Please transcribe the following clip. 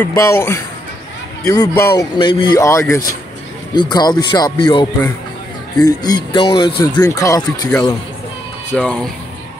Give about maybe August, new coffee shop be open. You eat donuts and drink coffee together. So.